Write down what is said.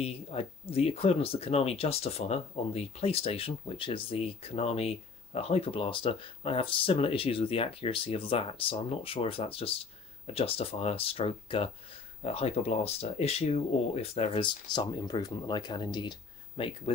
The equivalent of the Konami Justifier on the PlayStation, which is the Konami Hyperblaster, I have similar issues with the accuracy of that, so I'm not sure if that's just a Justifier stroke Hyperblaster issue, or if there is some improvement that I can indeed make